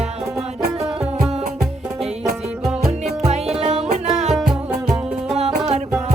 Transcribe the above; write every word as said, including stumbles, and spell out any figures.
আমার নাম। এই জীবনে পাইলাম না তো আমার।